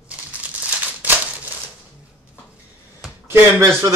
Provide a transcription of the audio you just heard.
Canvas for the